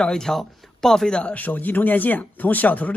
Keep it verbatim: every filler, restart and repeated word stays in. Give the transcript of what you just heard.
找一条报废的手机充电线，从小头。